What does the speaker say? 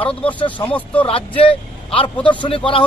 ভারতবর্ষের সমস্ত রাজ্যে আর প্রদর্শনী করা।